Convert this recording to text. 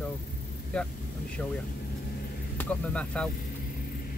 So yeah, let me show you. Got my mat out.